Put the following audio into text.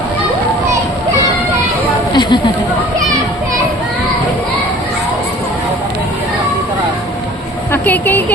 Okay, okay, okay.